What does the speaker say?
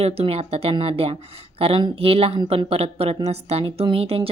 तुम्ही आता त्यांना द्या, कारण हे लहानपण परत परत नसतं आणि तुम्ही त्यांच्या.